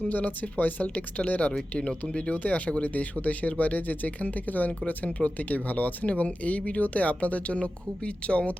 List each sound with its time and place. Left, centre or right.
0.1 s speech: left